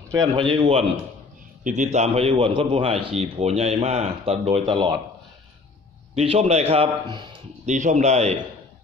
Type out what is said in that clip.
แฟนพ่อใหญ่อ้วน ที่ติดตามพ่อใหญ่อ้วนคนผู้ฮ้ายขี้โผใหญ่มาโดยตลอด ติชมได้ครับ ติชมได้